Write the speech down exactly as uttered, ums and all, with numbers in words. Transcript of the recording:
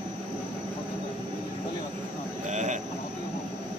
哎。